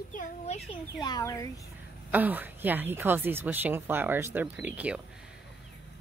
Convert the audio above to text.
Wishing flowers. Oh, yeah, he calls these wishing flowers. They're pretty cute.